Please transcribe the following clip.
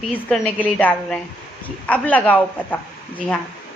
Tees करने के लिए डाल रहे हैं कि अब लगाओ पता। जी हाँ।